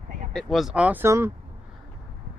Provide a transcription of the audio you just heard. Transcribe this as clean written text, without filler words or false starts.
It was awesome.